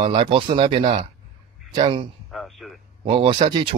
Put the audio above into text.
莱博士那边啊，这样。啊，是。我下去处。